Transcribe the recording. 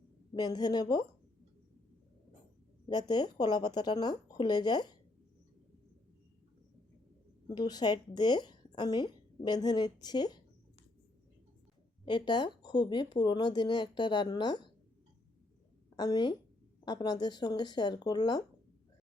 বেঁধে নেব, যাতে কলা পাতাটা না খুলে যায়। দু সাইড দিয়ে আমি বেঁধে নিচ্ছি। এটা খুবই পুরোনো দিনে একটা রান্না, আমি আপনাদের সঙ্গে শেয়ার করলাম।